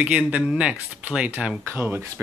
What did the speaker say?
Begin the next Playtime Co. experiment.